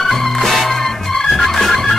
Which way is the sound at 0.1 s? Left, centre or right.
Centre.